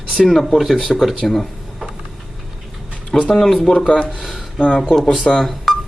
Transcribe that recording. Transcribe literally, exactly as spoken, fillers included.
Сильно портит всю картину. В остальном сборка корпуса.